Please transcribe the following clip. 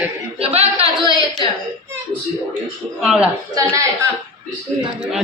हे बघ, काजू आहे याच्यात. आवळा. चणा आहे हा.